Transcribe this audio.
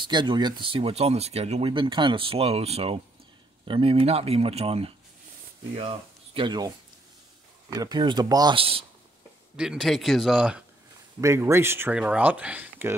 Schedule yet to see what's on the schedule. We've been kind of slow, so there may not be much on the schedule. It appears the boss didn't take his big race trailer out because